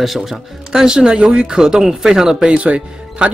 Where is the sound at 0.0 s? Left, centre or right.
Centre.